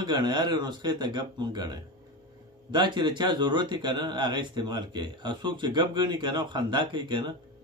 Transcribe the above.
ګڼئ، هرې نسخې ته ګپ مه ګڼئ. دا چې د چا ضرورت یې که نه، هغه استعمال کوي، او څوک چې ګپ ګڼي که نه او خندا کوي که نه.